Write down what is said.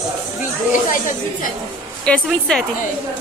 Esse aí tá de 27. Esse 27. É.